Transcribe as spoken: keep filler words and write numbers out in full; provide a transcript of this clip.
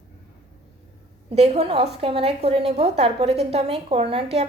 দেখুন, অফ ক্যামেরায় করে নেব। তারপরে কিন্তু আমি কর্নারটি।